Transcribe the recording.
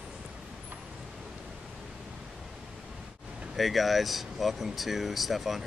Hey guys, welcome to Stefan.